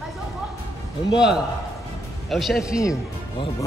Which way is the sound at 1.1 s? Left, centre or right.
Centre.